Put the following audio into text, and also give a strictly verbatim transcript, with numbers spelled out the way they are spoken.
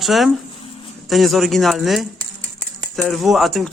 Ten jest oryginalny T R W, a tym,